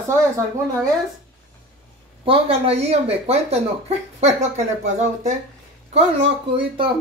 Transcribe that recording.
¿Pasó eso alguna vez? Póngalo allí, hombre, cuéntenos qué fue lo que le pasó a usted con los cubitos.